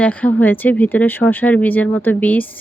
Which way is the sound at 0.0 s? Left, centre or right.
Centre.